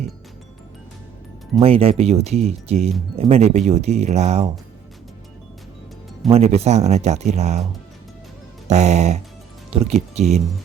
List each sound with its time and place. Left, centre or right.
1.5 s speech: centre
6.2 s speech: centre
8.7 s speech: centre